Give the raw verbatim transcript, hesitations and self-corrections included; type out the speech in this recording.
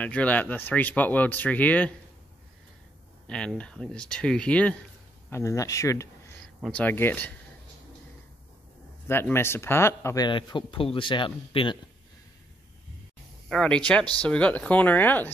I drill out the three spot welds through here, and I think there's two here, and then that should, once I get that mess apart, I'll be able to pull, pull this out and bin it. Alrighty chaps, so we've got the corner out.